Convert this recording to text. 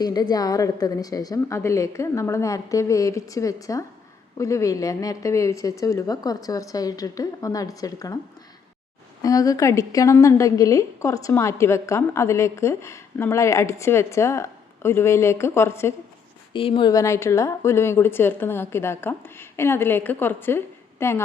ഇതിന്റെ ജാറെടുത്തതിന് ശേഷം അതിലേക്ക് നമ്മൾ നേരത്തെ വേവിച്ച് വെച്ച ഉലുവയില്ലേ, നേരത്തെ വേവിച്ച് വെച്ച ഉലുവ കുറച്ച് കുറച്ചായിട്ടിട്ട് ഒന്ന് അടിച്ചെടുക്കണം. നിങ്ങൾക്ക് കടിക്കണം എന്നുണ്ടെങ്കിൽ കുറച്ച് മാറ്റി വെക്കാം. അതിലേക്ക് നമ്മൾ അടിച്ച് വെച്ച ഉലുവയിലേക്ക് കുറച്ച് ഈ മുഴുവനായിട്ടുള്ള ഉലുവയും കൂടി ചേർത്ത് നിങ്ങൾക്ക് ഇതാക്കാം. ഇനി അതിലേക്ക് കുറച്ച് തേങ്ങ.